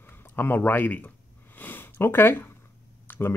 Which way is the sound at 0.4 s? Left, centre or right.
Left.